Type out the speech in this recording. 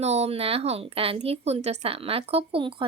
โน้มนะของการที่คุณจะสามารถควบคุม